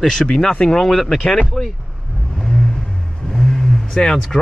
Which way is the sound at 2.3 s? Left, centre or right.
Centre.